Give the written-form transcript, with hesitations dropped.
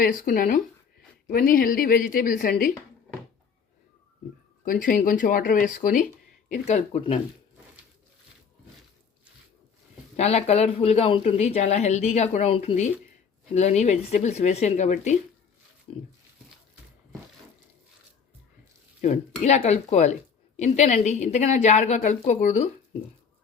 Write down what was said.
వేసుకున్నాను. ఇవన్నీ healthy vegetables అండి. ఇంకొంచెం వాటర్ వేసుకొని ఇది కలుపుకుంటున్నాను. చాలా కలర్ఫుల్గా ఉంటుంది, చాలా హెల్దీగా కూడా ఉంటుంది. ఇందులోని వెజిటేబుల్స్ వేసాను కాబట్టి చూడండి, ఇలా కలుపుకోవాలి. ఇంతేనండి, ఇంతకన్నా జారుగా కలుపుకోకూడదు.